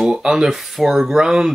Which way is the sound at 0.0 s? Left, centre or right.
Centre.